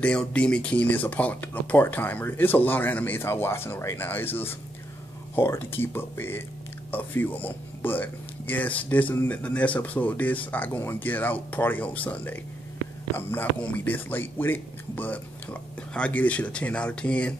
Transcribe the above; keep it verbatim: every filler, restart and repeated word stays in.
Damn Demon King is a part a part timer. It's a lot of animes I'm watching right now. It's just hard to keep up with a few of them. But yes, this is the next episode of this. I go and get out probably on Sunday. I'm not gonna be this late with it, but I give this shit a ten out of ten.